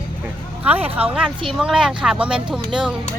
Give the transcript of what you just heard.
เขาให้เขางาน4 โมงแลงค่ะบ่แม่นทุ่มหนึ่ง